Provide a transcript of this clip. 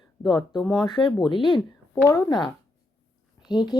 দত্ত মহাশয় বলিলেন, পড়ো না। হেঁকে।